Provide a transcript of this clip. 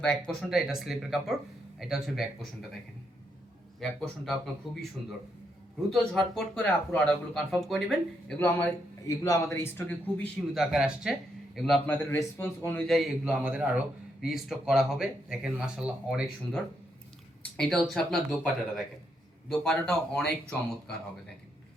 Back পোর্শনটা, এটা স্লিপের কাপড়, এটা হচ্ছে ব্যাক পোর্শনটা দেখেন, ব্যাক পোর্শনটা আপনার খুবই সুন্দর। দ্রুত ঝটপট করে আপুর অর্ডারগুলো কনফার্ম করে নেবেন। এগুলো আমাদের স্টকে খুবই সীমিত আকার আসছে, এগুলো আপনাদের রেসপন্স অনুযায়ী এগুলো আমাদের আরও রিস্টক করা হবে। দেখেন মাশাআল্লাহ অনেক সুন্দর। এটা হচ্ছে আপনার দোপাট্টাটা দেখেন, দোপাট্টাটা অনেক চমৎকার হবে দেখেন।